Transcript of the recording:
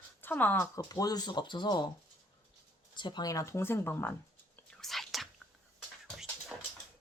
차마 그거 보여줄 수가 없어서 제 방이랑 동생 방만 살짝.